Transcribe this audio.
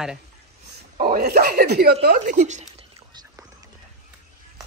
Olha, já arrepiou todinho.